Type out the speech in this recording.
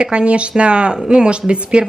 Конечно, ну, может быть, с первого